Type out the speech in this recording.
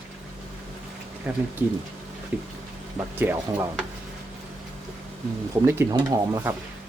แทบไม่กินพริกบักแจ่วของเรา ผมได้กลิ่นหอมๆแล้วครับ